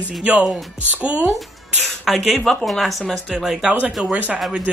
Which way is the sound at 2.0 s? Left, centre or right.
Centre.